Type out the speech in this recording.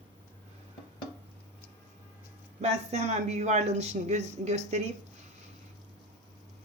Ben size hemen bir yuvarlanışını göstereyim.